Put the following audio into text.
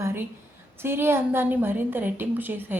సిరి అందాన్ని మరింత రెట్టింపు చేశాయి.